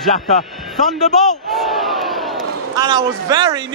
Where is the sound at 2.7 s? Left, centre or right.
Centre.